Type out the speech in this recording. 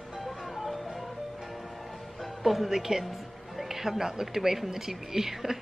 Both of the kids have not looked away from the TV.